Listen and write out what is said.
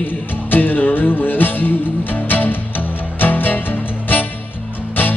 In a room with a view.